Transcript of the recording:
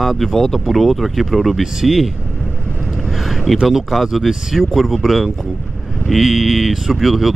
Lado e volta por outro aqui para Urubici. Então, no caso, eu desci o Corvo Branco e subi o Rio